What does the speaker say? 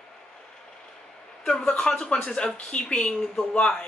The consequences of keeping the lie.